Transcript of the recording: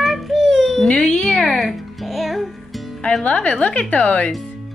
New Year. I love it. Look at those.